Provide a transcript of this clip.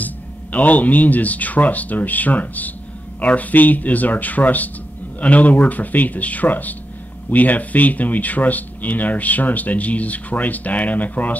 All it means is trust or assurance. Our faith is our trust. Another word for faith is trust. We have faith and we trust in our assurance that Jesus Christ died on the cross.